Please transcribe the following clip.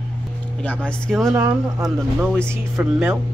I got my skillet on the lowest heat for melt.